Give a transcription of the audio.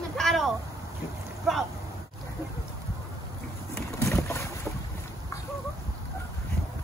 The paddle. Bro.